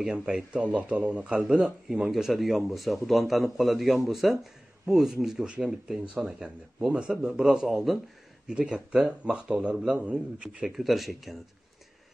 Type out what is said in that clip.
Qolgan paytda Alloh taolo uni qalbini iymonga ochadigan bo'lsa, Xudoni tanib qoladigan bo'lsa, bu o'zimizga o'xshagan bitta inson ekan deb. Bo'lmasa biroz oldin juda katta maqtovlar bilan uni yuksak ko'tarishayotgan edi.